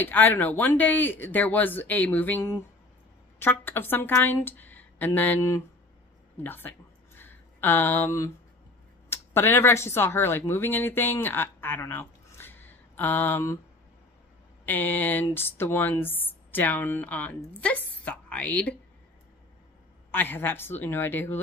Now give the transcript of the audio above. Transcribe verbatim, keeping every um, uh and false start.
I don't know. One day there was a moving truck of some kind, and then nothing. Um, but I never actually saw her like moving anything. I, I don't know. Um, and the ones down on this side, I have absolutely no idea who